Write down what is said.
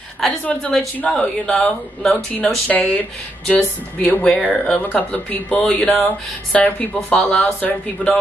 I just wanted to let you know, you know, no tea, no shade. Just be aware of a couple of people, you know. Certain people fall out, certain people don't.